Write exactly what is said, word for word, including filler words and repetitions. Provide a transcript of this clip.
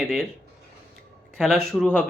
মেয়েদের খেলা শুরু হবে।